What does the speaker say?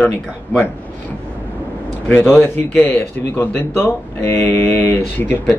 Verónica. Bueno, primero de todo decir que estoy muy contento, sitio espectacular.